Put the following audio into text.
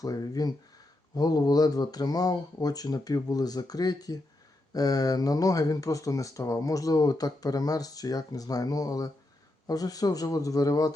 Він голову ледве тримав, очі напів були закриті. На ноги він просто не ставав. Можливо, так перемерз чи як, не знаю. Ну, але а вже все, вже от виривати.